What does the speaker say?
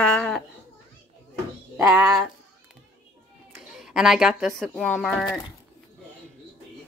That. And I got this at Walmart.